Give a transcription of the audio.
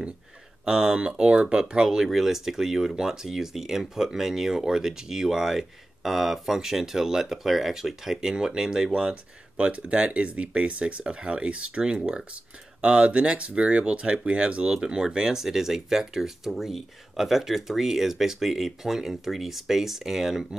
But probably realistically you would want to use the input menu or the GUI function to let the player actually type in what name they want, but that is the basics of how a string works. The next variable type we have is a little bit more advanced. It is a vector3. A vector3 is basically a point in 3D space, and